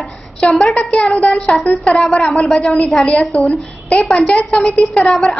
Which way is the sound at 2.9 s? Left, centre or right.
Centre.